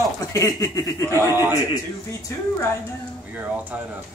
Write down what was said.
It's a 2v2 right now. We are all tied up.